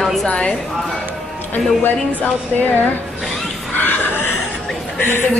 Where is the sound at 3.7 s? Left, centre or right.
Left.